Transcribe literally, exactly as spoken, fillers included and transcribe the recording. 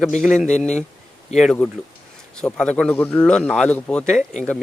ఇంకా మిగిలింది ఎన్ని? ఏడు గుడ్లు. సో పదకొండు గుడ్లలో నాలుగు పోతే ఇంకా.